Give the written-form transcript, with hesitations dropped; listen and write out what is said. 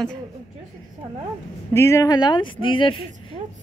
These are halals. These are fruits.